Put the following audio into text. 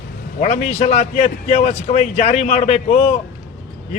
ಒಳ ಮೀಸಲಾತಿ ಅತ್ಯವಶ್ಯಕವಾಗಿ ಜಾರಿ ಮಾಡಬೇಕು.